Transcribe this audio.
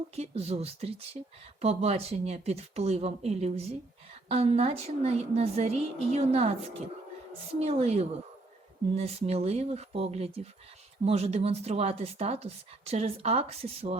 Зустрічі, побачення під впливом ілюзій, а наче на зарі юнацьких, сміливих, несміливих поглядів, може демонструвати статус через аксесуари.